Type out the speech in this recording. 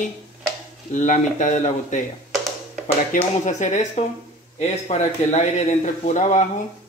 La mitad de la botella. ¿Para qué vamos a hacer esto? Es para que el aire entre por abajo.